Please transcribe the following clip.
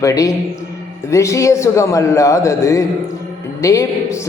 படி விஷய சுகமல்லாதது டீப்.